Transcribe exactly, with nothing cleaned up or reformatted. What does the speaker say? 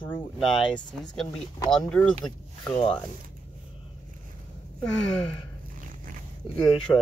Scrutinized. He's gonna be under the gun. I'm gonna try.